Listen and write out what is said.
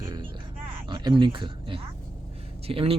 M-Link. 예. 지금 M-Link.